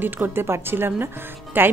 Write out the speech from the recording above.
Edit করতে পারছিলাম না, টাইম।